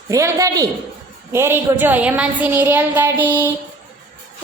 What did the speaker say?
રેલગાડી. Very good. જો, હેમાંશીની રેલગાડી.